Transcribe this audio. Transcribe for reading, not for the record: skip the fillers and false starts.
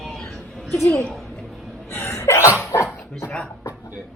기침이. 글씨가. 네.